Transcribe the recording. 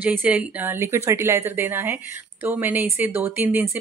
मुझे इसे liquid fertiliser देना है, तो मैंने इसे 2-3 दिन से।